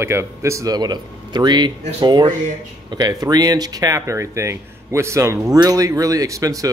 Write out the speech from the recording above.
This is a, what, a 3, 4? 3-inch. Okay, 3-inch cap and everything with some really, really expensive.